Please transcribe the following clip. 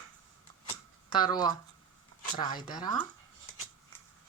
Таро Райдера.